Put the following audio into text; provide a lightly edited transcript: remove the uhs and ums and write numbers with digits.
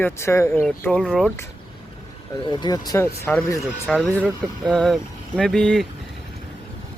হচ্ছে toll road, এটি হচ্ছে service road. Service road maybe.